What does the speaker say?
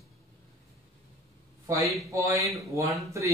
5.13.